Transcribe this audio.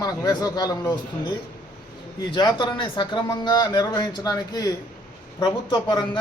మనకు వేసవికాలంలో వస్తుంది. ఈ జాతరని సక్రమంగా నిర్వహించడానికి ప్రభుత్వ పరంగా.